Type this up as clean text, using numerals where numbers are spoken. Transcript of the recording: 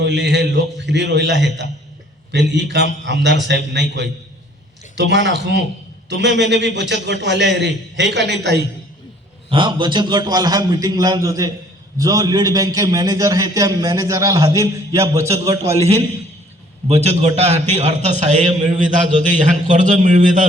रोयली है, लोक फिरी रोयला हेता. पण ई काम आमदार साहेब नाही कोई. तुम्हाला नाखू तुम्हें मैंने भी बचत गट वाले है रे, है का नहीं ताई? हाँ, बचत गट वाला हा मीटिंग ला जोजे जो लीड बँक के मॅनेजर है त्या मॅनेजराला हादीन या बचत गट वालीहीन बचत गटासाठी अर्थसहाय्य मिळविदा जोजे, ह्यान कर्ज मिळविदा.